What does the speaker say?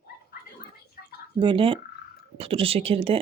Böyle pudra şekeri de.